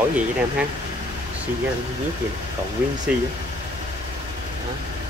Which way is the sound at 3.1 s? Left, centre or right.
Centre.